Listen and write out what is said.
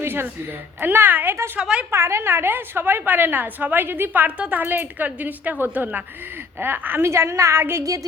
বিশাল। না, এটা সবাই পারে না রে, সবাই পারে না। সবাই যদি পারতো তাহলে এই জিনিসটা হতো না। আমি জানি না আগে গিয়ে তুই।